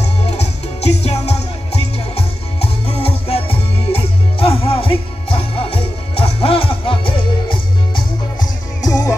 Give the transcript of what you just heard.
Chichaman, chichaman, anukati. Ajá, hey, ajá, hey, ajá, hey.